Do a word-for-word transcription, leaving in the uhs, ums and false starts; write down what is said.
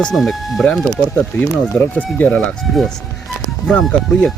Засновник бренду портативного оздоровча студія «Релакс Плюс». В рамках проєкту.